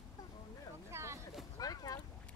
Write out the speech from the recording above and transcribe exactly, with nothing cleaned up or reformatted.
Var det kallt?